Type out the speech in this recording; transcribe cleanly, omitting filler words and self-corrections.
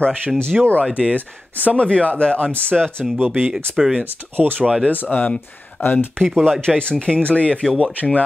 Impressions, your ideas. Some of you out there, I'm certain, will be experienced horse riders, and people like Jason Kingsley, if you're watching that.